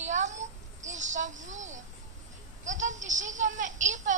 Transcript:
Μου την Σταυρούλα. Κι όταν τις είδαμε είπε.